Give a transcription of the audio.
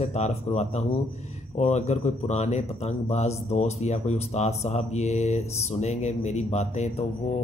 तारुफ़ करवाता हूँ। और अगर कोई पुराने पतंगबाज दोस्त या कोई उस्ताद साहब ये सुनेंगे मेरी बातें तो वो।